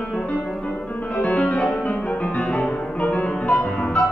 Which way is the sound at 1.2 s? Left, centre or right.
Left.